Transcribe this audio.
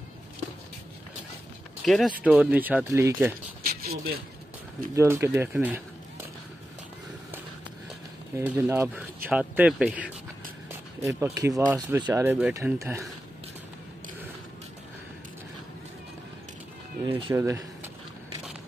केह्ड़े स्टोर नी छत लीक है? जुल के देखने। ये जनाब छाते पे ये पक्खी वास बेचारे बैठे थे। ये शोधे।